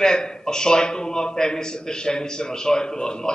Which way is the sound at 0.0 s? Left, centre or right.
Centre.